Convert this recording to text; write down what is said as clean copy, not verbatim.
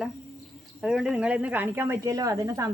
അതുകൊണ്ട് നിങ്ങളിന്ന് കാണിക്കാൻ പറ്റിയല്ലോ, അതിന്.